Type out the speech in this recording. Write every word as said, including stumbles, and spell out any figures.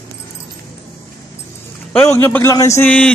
Ay, huwag niyo paglakan si